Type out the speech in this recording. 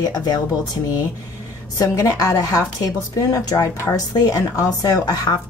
Available to me. So I'm going to add a half tablespoon of dried parsley and also a half